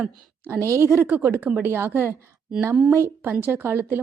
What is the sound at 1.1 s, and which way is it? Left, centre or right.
A woman's voice, right.